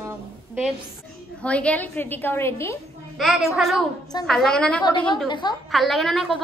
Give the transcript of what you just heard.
বেবছ হৈ গেল, কৃতিকাও ৰেডি। দে দেখালো, ভাল লাগে না নাই কবি কিন্তু, ভাল লাগে না নাই ক'ব।